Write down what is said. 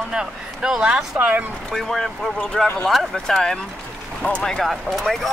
No, no, last time we weren't in four-wheel drive a lot of the time. Oh my God, oh my God.